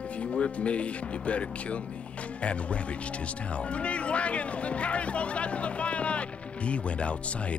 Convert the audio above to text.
If you whip me, you better kill me. And ravaged his town. You need wagons to carry folks out to the fire line. He went outside.